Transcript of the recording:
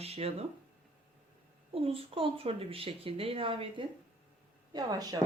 Başlayalım. Ununuzu kontrollü bir şekilde ilave edin. Yavaş yavaş.